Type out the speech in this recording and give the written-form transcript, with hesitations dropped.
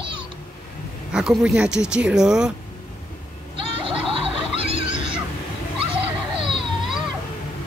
Aku punya cici loh.